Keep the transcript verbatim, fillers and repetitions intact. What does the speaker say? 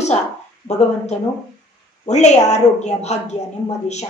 ಸಹ ಭಗವಂತನು ಒಳ್ಳೆಯ ಆರೋಗ್ಯ, ಭಾಗ್ಯ, ನೆಮ್ಮದಿ, ಶಾಂತಿ.